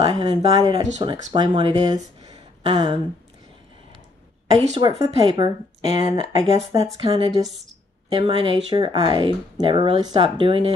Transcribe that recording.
I have invited. I just want to explain what it is. I used to work for the paper, and I guess that's kind of just in my nature. I never really stopped doing it.